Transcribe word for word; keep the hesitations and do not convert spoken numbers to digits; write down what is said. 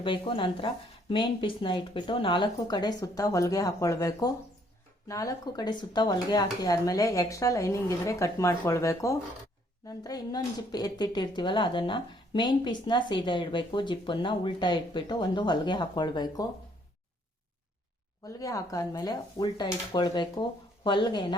ಬೇಕು. ನಂತರ ಮೇನ್ ಪೀಸ್ನ ಇಟ್ಬಿಟ್ಟು ನಾಲ್ಕು ಕಡೆ ಸುತ್ತ ಹೊಲಿಗೆ ಹಾಕ್ಕೊಳ್ಬೇಕು. ನಾಲ್ಕು ಕಡೆ ಸುತ್ತ ಹೊಲಿಗೆ ಹಾಕಿ ಆದಮೇಲೆ ಎಕ್ಸ್ಟ್ರಾ ಲೈನಿಂಗ್ ಇದ್ದರೆ ಕಟ್ ಮಾಡ್ಕೊಳ್ಬೇಕು. ನಂತರ ಇನ್ನೊಂದು ಜಿಪ್ ಎತ್ತಿಟ್ಟಿರ್ತೀವಲ್ಲ, ಅದನ್ನು ಮೇನ್ ಪೀಸ್ನ ಸೀದಾ ಇಡಬೇಕು. ಜಿಪ್ಪನ್ನು ಉಲ್ಟಾ ಇಟ್ಬಿಟ್ಟು ಒಂದು ಹೊಲಿಗೆ ಹಾಕ್ಕೊಳ್ಬೇಕು. ಹೊಲಿಗೆ ಹಾಕಾದ್ಮೇಲೆ ಉಲ್ಟಾ ಇಟ್ಕೊಳ್ಬೇಕು ಹೊಲಿಗೆನ.